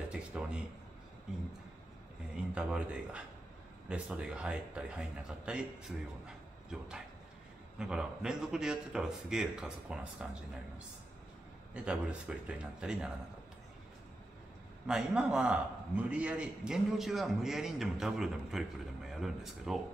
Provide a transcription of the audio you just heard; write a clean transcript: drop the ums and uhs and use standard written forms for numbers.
適当に interval day が rest day が入ったり入んなかったりするような状態だから、連続でやってたらすげえ数こなす感じになります。で、ダブルスプリットになったりならなかったり。まあ今は無理やり、減量中は無理やりにでもダブルでもトリプルでもやるんですけど。